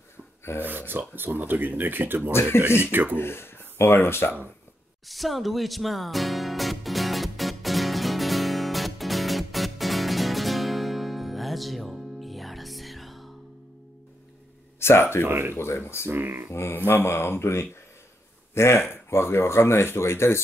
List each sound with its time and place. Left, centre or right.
0.7 s speech: right
3.2 s speech: left
5.0 s music: centre
14.8 s speech: left
15.2 s speech: right
15.5 s speech: left
16.1 s speech: right
16.5 s speech: left